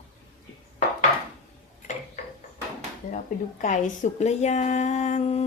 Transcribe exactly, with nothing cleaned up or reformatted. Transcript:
เดี๋ยวเราไปดูไก่สุกหรือยัง